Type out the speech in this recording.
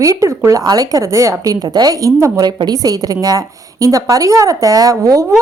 வீட்டிற்குள் அழைக்கிறது அப்படின்றத இந்த முறைப்படி செய்திருங்க. இந்த பரிகாரத்தை ஒவ்வொரு